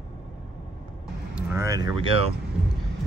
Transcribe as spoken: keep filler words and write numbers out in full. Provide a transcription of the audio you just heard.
All right, here we go.